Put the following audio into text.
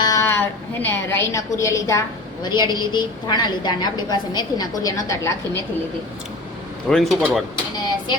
આ હેને રાઈના કુરિયા લીધા, વરિયાળી લીધી, ધાણા લીધા અને આપણી પાસે મેથીના કુરિયા નહોતા એટલે આખી મેથી લીધી. હવે એને શું કરવાનું? એને.